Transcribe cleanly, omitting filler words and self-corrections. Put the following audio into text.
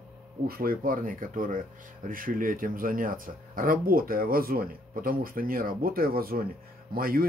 Ушлые парни, которые решили этим заняться, работая в Озоне, потому что не работая в Озоне, мою